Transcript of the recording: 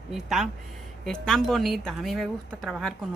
Y están bonitas. A mí me gusta trabajar con